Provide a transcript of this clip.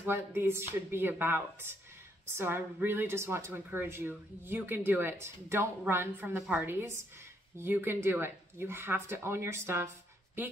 What these should be about. So I really just want to encourage you. You can do it. Don't run from the parties. You can do it. You have to own your stuff. Be